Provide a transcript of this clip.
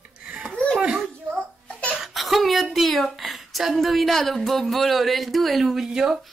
Oh mio Dio, ci ha indovinato Bombolone, il 2 luglio.